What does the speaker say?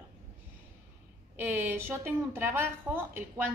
Yo tengo un trabajo el cual